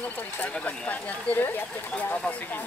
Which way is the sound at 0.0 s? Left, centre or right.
Left.